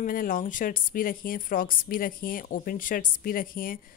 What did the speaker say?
मैंने long shirts भी रखी हैं, फ्रॉक्स भी रखी हैं, ओपन शर्ट्स भी रखी हैं।